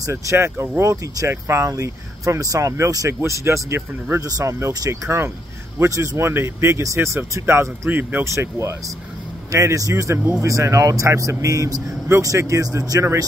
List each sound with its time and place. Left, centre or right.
0.0 s speech: right
3.1 s speech: right
4.2 s speech: right
7.9 s speech: right
8.2 s speech: right